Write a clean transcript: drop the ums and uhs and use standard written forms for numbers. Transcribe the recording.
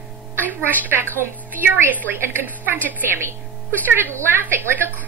I rushed back home furiously and confronted Sammy, who started laughing like a